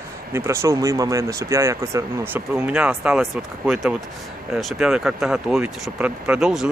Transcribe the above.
Не пройшов мимо мене, щоб я якось, ну, щоб у меня осталось вот какое-то вот, щоб я как-то готовить, щоб продолжил.